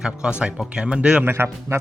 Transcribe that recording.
ครับก็ใส่ปลอกแขนเหมือนเดิมนะครับหน้า